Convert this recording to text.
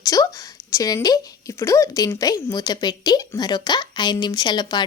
చూడండి, ఇప్పుడు దీనిపై మూత పెట్టి మరొక 5 నిమిషాల పాటు.